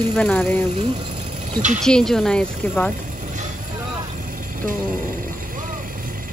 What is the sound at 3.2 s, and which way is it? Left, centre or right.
Vehicle, right.